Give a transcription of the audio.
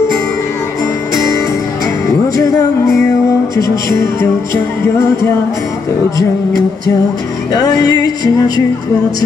我知道你和我就像是豆浆油条，豆浆油条，要一直要去味道。